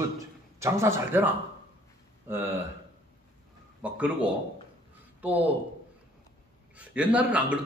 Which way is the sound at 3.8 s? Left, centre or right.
Centre.